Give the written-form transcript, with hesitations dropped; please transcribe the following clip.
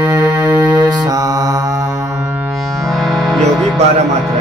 सा, ये होगी 12 मात्रा।